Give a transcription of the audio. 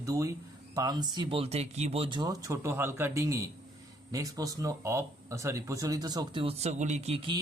2, পানসি বলতে কি বোঝো? ছোট হালকা ডিঙি। নেক্সট প্রশ্ন, প্রচলিত শক্তি উৎসগুলি কি কি?